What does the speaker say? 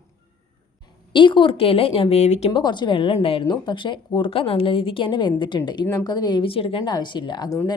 ഈ കൂർക്കയിൽ ഞാൻ വേവിക്കുമ്പോൾ കുറച്ച് വെള്ളം ഉണ്ടായിരുന്നു. പക്ഷേ കൂർക്ക നല്ല രീതിക്ക് തന്നെ വെന്തിട്ടുണ്ട്. ഇനി നമുക്കത് വേവിച്ചെടുക്കേണ്ട ആവശ്യമില്ല. അതുകൊണ്ട്.